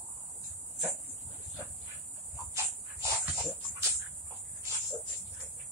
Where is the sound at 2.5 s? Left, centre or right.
Right.